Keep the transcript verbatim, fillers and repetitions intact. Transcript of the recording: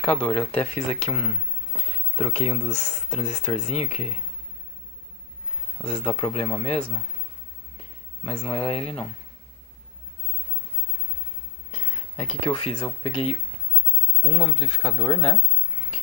Eu até fiz aqui um... Troquei um dos transistorzinhos que às vezes dá problema mesmo, mas não era ele não. Aí o que que eu fiz? Eu peguei um amplificador, né?